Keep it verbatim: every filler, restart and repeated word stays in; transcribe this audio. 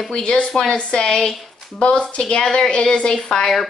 If we just want to say both together, it is a fire.